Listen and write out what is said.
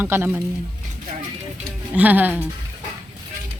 Ka naman yan.